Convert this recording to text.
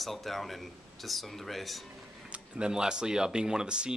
Myself down and just swim the race. And then lastly, being one of the seniors.